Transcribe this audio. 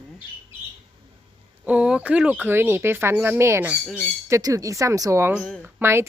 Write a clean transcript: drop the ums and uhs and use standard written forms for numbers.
โอ้ คือลูกเขยนี่ไปฝันว่าแม่น่ะ เออ จะถืกอีกซ้ำสอง เออ หมาย